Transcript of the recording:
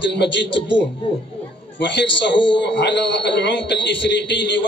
المجيد تبون وحرصه على العمق الإفريقي.